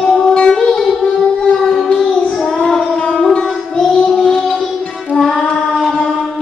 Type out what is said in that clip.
దేవుని మెల్లని స్వరము వినేడి వారం.